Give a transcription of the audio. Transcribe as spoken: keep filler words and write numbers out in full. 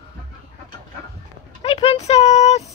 Hi, princess!